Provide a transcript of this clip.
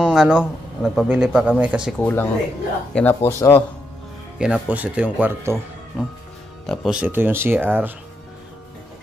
Ano, nagpabili pa kami kasi kulang. Kinapos, oh. Kinapos, ito yung kwarto, no? Tapos ito yung CR.